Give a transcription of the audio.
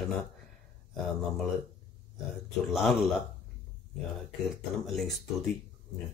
നമ്മൾ ചൊല്ലാറുള്ള കീർത്തനം അല്ലെങ്കിൽ സ്തുതി.